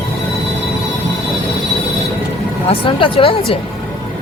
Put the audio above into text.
আশ্রমটা চলে গেছে।